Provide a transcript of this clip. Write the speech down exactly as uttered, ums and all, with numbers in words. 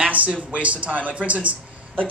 Massive waste of time. Like, for instance, like.